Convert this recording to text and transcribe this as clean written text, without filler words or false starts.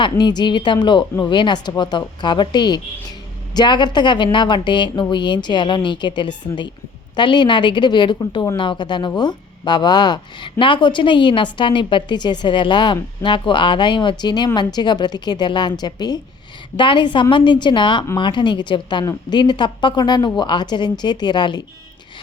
నీ జీవితంలో నువ్వే నష్టపోతావు. కాబట్టి జాగ్రత్తగా విన్నావంటే నువ్వు ఏం చేయాలో నీకే తెలుస్తుంది. తల్లి, నా దగ్గర వేడుకుంటూ ఉన్నావు కదా నువ్వు, బాబా నాకు వచ్చిన ఈ నష్టాన్ని భర్తీ చేసేది ఎలా, నాకు ఆదాయం వచ్చి నేను మంచిగా బ్రతికేది ఎలా అని చెప్పి దానికి సంబంధించిన మాట నీకు చెప్తాను. దీన్ని తప్పకుండా నువ్వు ఆచరించే తీరాలి.